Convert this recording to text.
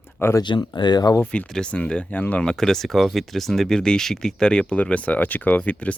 Aracın hava filtresinde, yani normal klasik hava filtresinde bir değişiklikler yapılır. Mesela açık hava filtresi.